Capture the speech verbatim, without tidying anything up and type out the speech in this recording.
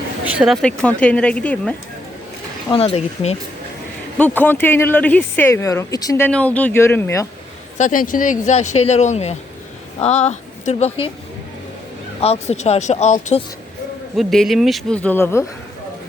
Şu taraftaki konteynere gideyim mi? Ona da gitmeyeyim. Bu konteynerları hiç sevmiyorum. İçinde ne olduğu görünmüyor. Zaten içinde de güzel şeyler olmuyor. Aa, dur bakayım. Aksu Çarşı, Altus. Bu delinmiş buzdolabı.